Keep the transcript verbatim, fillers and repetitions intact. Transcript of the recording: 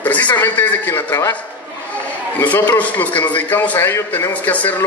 Precisamente es de quien la trabaja. Y nosotros, los que nos dedicamos a ello, tenemos que hacerlo.